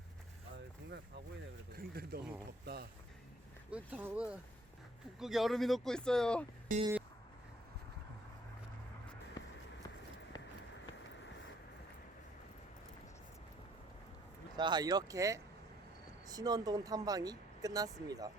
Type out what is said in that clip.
아, 동네 다 보이네 그래도. 근데 너무 덥다. 더워. 북극에 얼음이 녹고 있어요. 자, 이렇게 신원동 탐방이 끝났습니다.